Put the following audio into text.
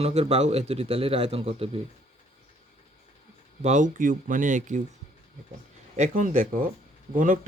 ঘনকের বাহু এতটি, তাহলে এর আয়তন কত হবে? বাহু কিউব মানে এ কিউব। এখন দেখো ঘনকটি।